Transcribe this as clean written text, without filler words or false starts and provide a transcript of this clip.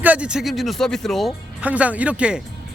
까지 책임지는 서비스로 항상 이렇게.